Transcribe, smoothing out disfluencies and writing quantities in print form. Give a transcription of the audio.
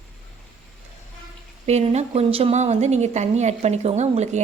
வேணும்னா கொஞ்சமாக வந்து நீங்கள் தண்ணி ஆட் பண்ணிக்கோங்க. உங்களுக்கு.